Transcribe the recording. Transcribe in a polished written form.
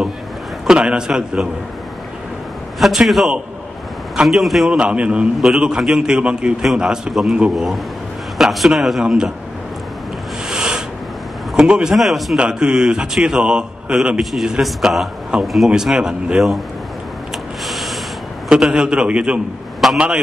그건 아니라 생각이 들더라고요. 사측에서 강경 대응으로 나오면은 노조도 강경 대응으로 나올 수밖에 없는 거고 그건 악순환이라고 생각합니다. 곰곰이 생각해봤습니다. 그 사측에서 왜 그런 미친 짓을 했을까 하고 곰곰이 생각해봤는데요. 그렇다는 생각이 들더라고요. 이게 좀 만만하게.